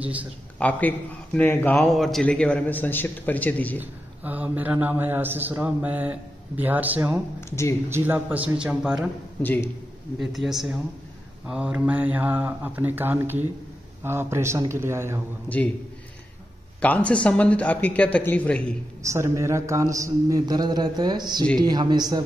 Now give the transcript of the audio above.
जी sir. आपके अपने गांव और जिले के बारे में संक्षिप्त परिचय दीजिए। मेरा नाम है आशीष राव, मैं बिहार से हूँ। जी। जिला पश्चिमी चंपारण। जी। बेतिया से हूँ और मैं यहाँ अपने कान की ऑपरेशन के लिए आया हुआ हूँ। जी, कान से संबंधित आपकी क्या तकलीफ रही? सर, मेरा कान में दर्द रहता है, सीटी हमेशा।